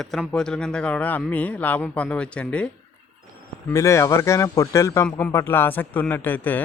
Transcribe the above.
విత్తనం పోతుల కింద కూడా అమ్మి లాభం పొందవచ్చండి. మీలో ఎవరికైనా పొట్టేలు పెంపకం పట్ల ఆసక్తి ఉన్నట్టయితే.